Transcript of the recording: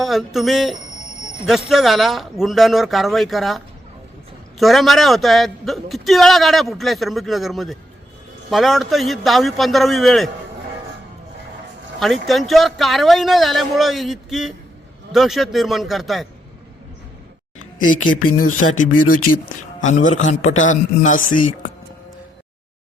तुम्ही गस्त घाला, गुंडांवर कारवाई करा. चोऱ्यामाऱ्या होत आहेत. किती वेळा गाड्या फुटल्या श्रमिक नगरमध्ये. मला वाटतं ही 10वी 15वी वेळ आहे आणि त्यांच्यावर कारवाई न झाल्यामुळं इतकी दहशत निर्माण करतायत. AKP न्यूजसाठी ब्युरो चीफ अनवर खान पठाण, नाशिक.